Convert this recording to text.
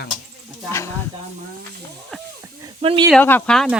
อาจารย์มาอาจารย์มา มันมีเหรอผักพระนะ